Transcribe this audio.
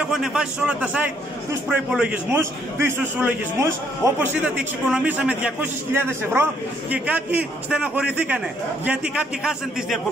Έχω ανεβάσει σε όλα τα site τους προϋπολογισμούς, τους ισολογισμούς. Όπως είδατε, εξοικονομήσαμε 200.000 ευρώ και κάποιοι στεναχωρηθήκανε. Γιατί κάποιοι χάσαν τις διακοπές.